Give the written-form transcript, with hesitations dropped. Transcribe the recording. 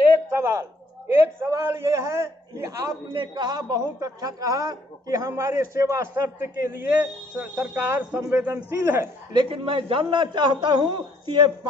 एक सवाल ये है कि आपने कहा, बहुत अच्छा कहा कि हमारे सेवा शर्त के लिए सरकार संवेदनशील है, लेकिन मैं जानना चाहता हूं कि ये।